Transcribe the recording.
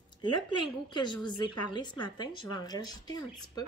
Le plein goût que je vous ai parlé ce matin, je vais en rajouter un petit peu.